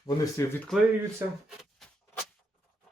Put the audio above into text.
Вони всі відклеюються.